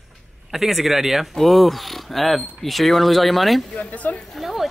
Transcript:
I think it's a good idea. Ooh, Ev, you sure you want to lose all your money? You want this one? No.